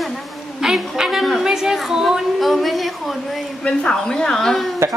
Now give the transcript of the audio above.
ไอ้นั่นไม่ใช่คน เออไม่ใช่คนเว้ย เป็นเสาไม่ใช่เหรอ แต่